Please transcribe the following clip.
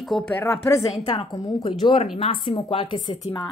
Rappresentano comunque i giorni, massimo qualche settimana.